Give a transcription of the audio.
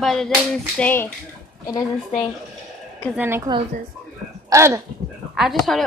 But it doesn't stay. It doesn't stay. Because then it closes. Ugh. I just heard it.